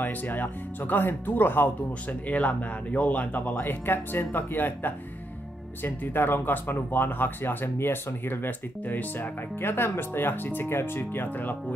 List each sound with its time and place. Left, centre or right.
0.0 s speech: left
2.2 s speech: left